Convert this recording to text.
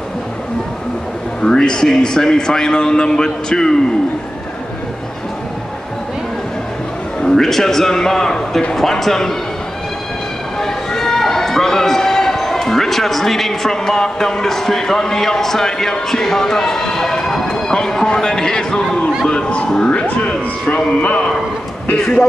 Racing semi-final number 2. Richards and Mark, the Quantum Brothers. Richards leading from Mark down the straight. On the outside, you have Chehata, Concord and Hazel, but Richards from Mark.